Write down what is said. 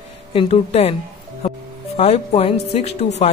into 10, 5.625।